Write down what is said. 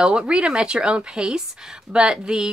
Read them at your own pace, but the